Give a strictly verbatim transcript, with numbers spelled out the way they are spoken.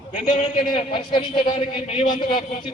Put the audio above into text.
వెంట వెంటనే పరిష్కరించడానికి మీ వంతుగా కృషి.